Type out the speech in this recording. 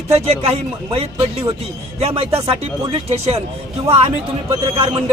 इथं जे काही मयत पडली होती त्या मयतासाठी पोलीस स्टेशन किंवा आम्ही तुम्ही पत्रकार मंडळी.